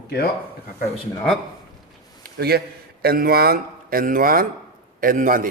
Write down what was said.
볼게요. 가까이 오시면 여기에 N1, N1, N1 돼.